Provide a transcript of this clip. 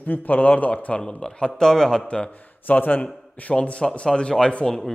Büyük paralar da aktarmadılar. Hatta ve hatta zaten şu anda sadece iPhone.